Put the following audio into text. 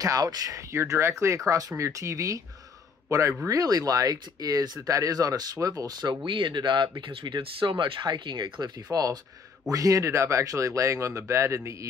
Couch, you're directly across from your TV. What I really liked is that that is on a swivel. So we ended up, because we did so much hiking at Clifty Falls, we ended up actually laying on the bed in the